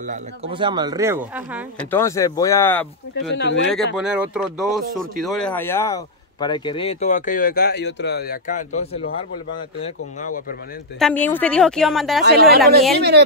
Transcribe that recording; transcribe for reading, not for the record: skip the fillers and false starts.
¿Cómo se llama? El riego. Ajá. Entonces tendría que poner otros dos surtidores allá para que riegue todo aquello de acá y otra de acá. Entonces los árboles van a tener con agua permanente. También usted dijo que iba a mandar a hacer lo de la miel.